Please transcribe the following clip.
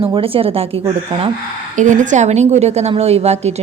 ഒന്നും കൂടെ ചെറുതാക്കി കൊടുക്കണം. ഇതിന്റെ ചവണിയും കുരുവൊക്കെ നമ്മൾ ഒഴിവാക്കിയിട്ടുണ്ട്.